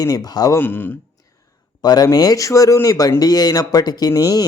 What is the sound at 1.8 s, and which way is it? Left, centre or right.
Speech, left.